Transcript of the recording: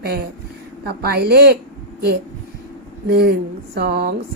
8 ต่อไปเลข 7 1 2